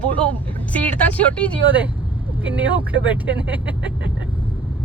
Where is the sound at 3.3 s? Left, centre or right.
Centre.